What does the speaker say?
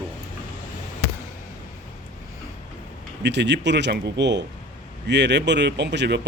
밑에 니플을 잠그고 위에 레버를 펌프질 몇